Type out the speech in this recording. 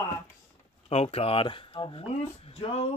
Oh, God. Of loose Joe.